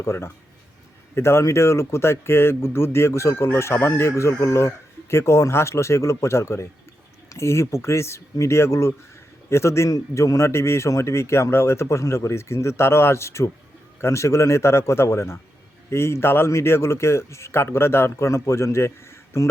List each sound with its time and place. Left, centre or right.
0.0 s a man's voice: left